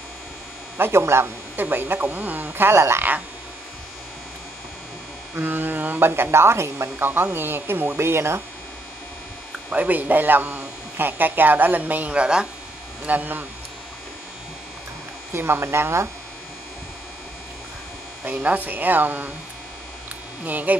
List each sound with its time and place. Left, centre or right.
0.7 s a man's voice: right
5.3 s a man's voice: right
7.1 s a man's voice: right
9.7 s a man's voice: right
13.0 s speech: right
15.3 s speech: right
18.2 s speech: right
20.4 s speech: right